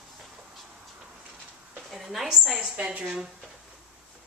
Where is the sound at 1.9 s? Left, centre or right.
Centre.